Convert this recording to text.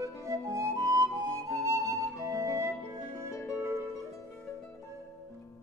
(no speech)